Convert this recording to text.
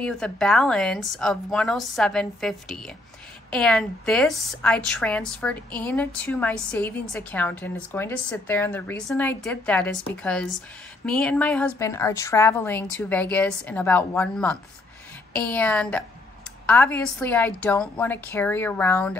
With a balance of $107.50. And this I transferred into my savings account and it's going to sit there. And the reason I did that is because me and my husband are traveling to Vegas in about 1 month. And obviously I don't want to carry around